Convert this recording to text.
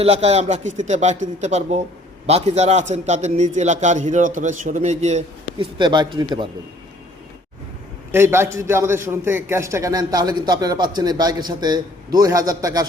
এলাকায় আমরা কিস্তিতে বাইকটি দিতে পারবো। বাকি যারা আছেন তাদের নিজ এলাকার হিরো অথরাইজ শোরুমে গিয়ে কিস্তিতে বাইকটি নিতে পারবেন। এই বাইকটি যদি আমাদের শোরুম থেকে ক্যাশ টাকা নেন, তাহলে কিন্তু আপনারা পাচ্ছেন এই বাইকের সাথে 2000 টাকার।